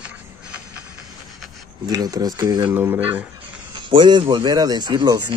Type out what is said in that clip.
Dile otra vez que diga el nombre, güey. ¿Puedes volver a decir los